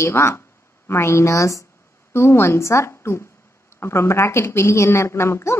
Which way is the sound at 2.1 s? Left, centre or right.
Left.